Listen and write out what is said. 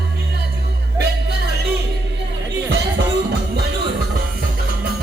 Benkanhalli, Manur.